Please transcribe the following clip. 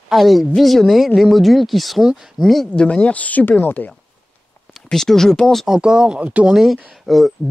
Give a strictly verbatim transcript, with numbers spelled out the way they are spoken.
Aller visionner les modules qui seront mis de manière supplémentaire. Puisque je pense encore tourner euh,